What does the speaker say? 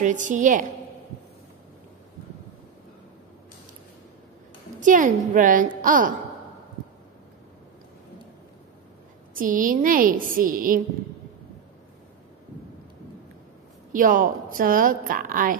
17页。见人恶，即内省，有则改。